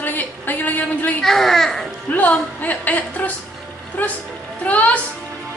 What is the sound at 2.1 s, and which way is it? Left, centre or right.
A woman's voice, left.